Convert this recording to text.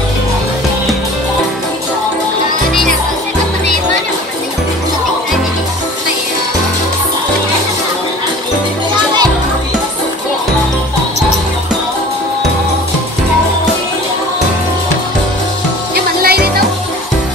Đây là phần setup bên em á, nếu mà mình sử dụng thì mình tính tiền thêm nha chị. Này. Cho mình ly đi Tú.